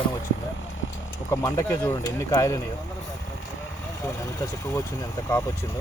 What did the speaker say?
వచ్చిందో. ఒక మండకే చూడండి ఎన్ని కాయలు ఉన్నాయో. చూడండి ఎంత చిక్కగా వచ్చింది, ఎంత కాపు వచ్చిందో.